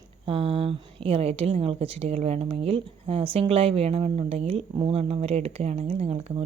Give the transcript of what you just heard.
ഈ റേറ്റിൽ നിങ്ങൾക്ക് ചെടികൾ വേണമെങ്കിൽ, സിംഗിളായി വേണമെന്നുണ്ടെങ്കിൽ 3 എണ്ണം വരെ എടുക്കുകയാണെങ്കിൽ നിങ്ങൾക്ക്.